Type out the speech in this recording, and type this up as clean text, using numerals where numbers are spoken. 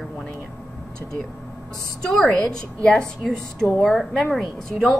Wanting it to do. Storage, yes, you store memories. You don't